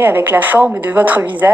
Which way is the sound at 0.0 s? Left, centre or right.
Right.